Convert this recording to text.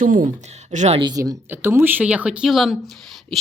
Чому жалюзі? Тому що я хотіла.